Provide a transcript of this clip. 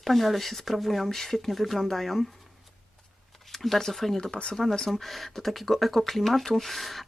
Wspaniale się sprawują, świetnie wyglądają. Bardzo fajnie dopasowane są do takiego ekoklimatu.